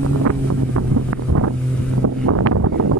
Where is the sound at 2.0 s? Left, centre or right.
Right.